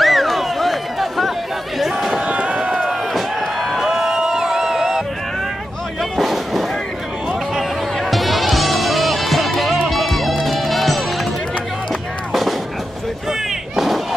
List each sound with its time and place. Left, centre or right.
0.0 s a sound: centre
2.2 s run: right
2.5 s run: centre
2.9 s a sound: centre
6.1 s artillery fire: centre
8.0 s music: centre
12.3 s fireworks: centre
13.7 s thump: centre